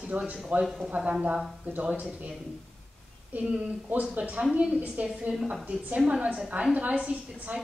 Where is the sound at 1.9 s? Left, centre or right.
Centre.